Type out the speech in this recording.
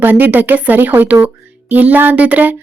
ಬಂದಿದ್ದಕ್ಕೆ ಸರಿ ಹೋಯ್ತು, ಇಲ್ಲ ಅಂದಿದ್ರೆ.